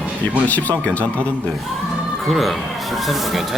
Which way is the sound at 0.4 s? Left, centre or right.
Left.